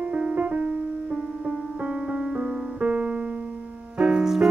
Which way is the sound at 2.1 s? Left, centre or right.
Right.